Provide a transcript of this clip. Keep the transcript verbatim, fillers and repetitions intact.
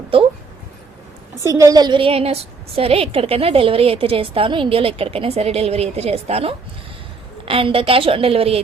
Single delivery అయినా సరే ఎక్కడికైనా డెలివరీ అయితే చేస్తాను. ఇండియాలో ఎక్కడికైనా సరే డెలివరీ అయితే చేస్తాను. And cash on delivery.